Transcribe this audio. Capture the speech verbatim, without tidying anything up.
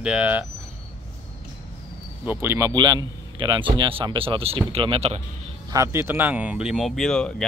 Ada dua puluh lima bulan, garansinya sampai seratus ribu kilometer. Hati tenang beli mobil.